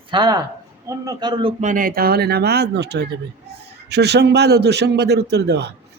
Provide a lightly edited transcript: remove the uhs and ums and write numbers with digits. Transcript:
ছাড়া অন্য কারো লোকমা নেয় তাহলে নামাজ নষ্ট হয়ে যাবে। সুসংবাদ ও দুঃসংবাদের উত্তর দেওয়া।